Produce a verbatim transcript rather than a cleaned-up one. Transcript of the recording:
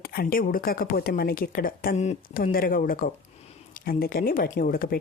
అంటే ఉడకకపోతే మనకి ఇక్కడ తన్ తొందరగా ఉడకవు, అందుకని వాటిని ఉడకపెట్టి.